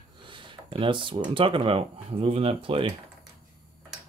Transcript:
And that's what I'm talking about, removing that play.